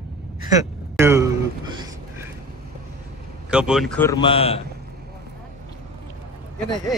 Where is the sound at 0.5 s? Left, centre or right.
Centre.